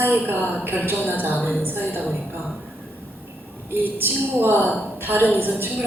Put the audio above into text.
사이가 결정나지 않은 사이다 보니까 이 친구가 다른 이성 친구랑.